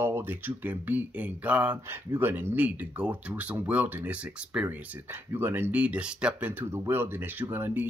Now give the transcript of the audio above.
All that you can be in God, you're going to need to go through some wilderness experiences. You're going to need to step into the wilderness. You're going to need